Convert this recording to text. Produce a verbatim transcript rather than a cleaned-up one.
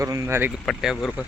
करून झाले की पट्ट्याबरोबर.